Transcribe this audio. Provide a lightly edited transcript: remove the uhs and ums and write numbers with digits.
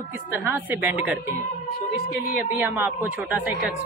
किस तरह से बेंड करते हैं। तो इसके लिए अभी हम आपको छोटा सा एक।